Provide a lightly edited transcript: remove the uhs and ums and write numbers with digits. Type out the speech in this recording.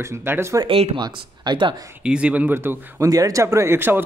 That is for 8 marks, ಆಯಿತಾ? Easy ಬಂದ್ಬಿಡ್ತು. ಒಂದು ಎರಡು ಚಾಪ್ಟರ್ ಎಕ್ಸ್ಟ್ರಾ.